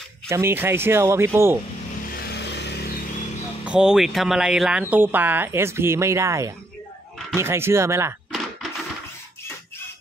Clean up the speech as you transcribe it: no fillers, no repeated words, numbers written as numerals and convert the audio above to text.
จะมีใครเชื่อว่าพี่ปู้ โควิดทำอะไรร้านตู้ปลา SP ไม่ได้อะ มีใครเชื่อไหมล่ะ?